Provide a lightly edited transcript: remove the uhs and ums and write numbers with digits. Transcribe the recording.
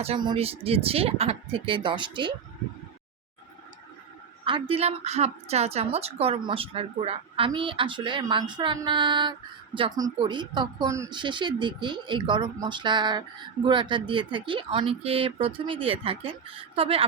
কাঁচামরিচ দিচ্ছি 8 থেকে 10টি। আর দিলাম হাফ চা চামচ গরম মশলার গুঁড়া। আমি আসলে মাংস রান্না যখন করি তখন শেষের দিকেই এই গরম মশলার গুঁড়াটা দিয়ে থাকি, অনেকে প্রথমে দিয়ে থাকেন, তবে।